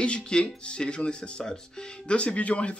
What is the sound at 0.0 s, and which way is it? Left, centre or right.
Speech, left.